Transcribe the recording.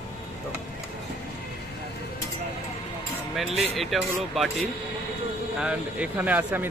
তো মেনলি এটা হলো বাটি, অ্যান্ড এখানে আছে, আমি।